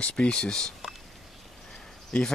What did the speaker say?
Species. Even.